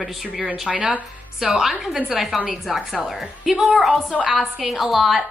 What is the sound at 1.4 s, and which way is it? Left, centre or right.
A woman's voice, centre.